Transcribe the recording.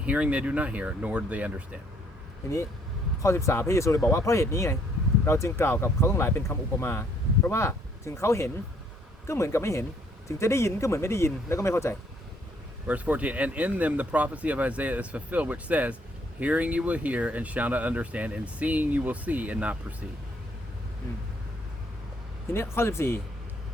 Hearing they do not hear, nor do they understand. ทีนี้ข้อ 13 พระเยซูเลยบอกว่าเพราะเหตุนี้ไง เราจึงกล่าวกับเขาทั้งหลายเป็นคำอุปมา เพราะว่าถึงเขาเห็นก็เหมือนกับไม่เห็น ถึงจะได้ยินก็เหมือนไม่ได้ยินแล้วก็ไม่เข้าใจ Verse 14, and in them the prophecy of Isaiah is fulfilled, which says, "Hearing you will hear and shall not understand, and seeing you will see and not perceive." ทีนี้ข้อ 14